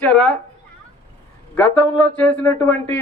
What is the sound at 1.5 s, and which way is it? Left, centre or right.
Speech, centre.